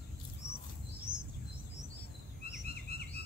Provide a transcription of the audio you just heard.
(no speech)